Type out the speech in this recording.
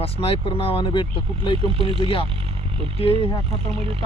Sniper नावानं भेटतं, कुठल्याही कंपनीचं घ्या, पण ते ह्या खतामध्ये.